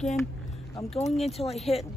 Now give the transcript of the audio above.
I'm going until I hit